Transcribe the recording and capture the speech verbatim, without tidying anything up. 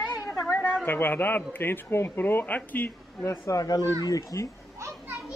Tá guardado. Tá guardado? Que a gente comprou aqui, nessa galeria aqui.